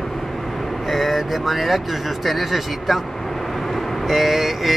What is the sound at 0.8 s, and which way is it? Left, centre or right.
Speech, centre.